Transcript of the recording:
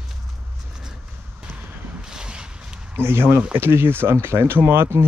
Ja, hier haben wir noch etliches an Kleintomaten.